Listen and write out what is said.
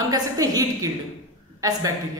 हम कह सकते हैं heat killed S bacteria.